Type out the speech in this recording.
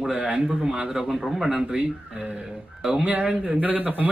உங்களோட அன்புக்கும் ஆதரவுக்கும் ரொம்ப நன்றி. உண்மையாக எங்களுக்கு இந்த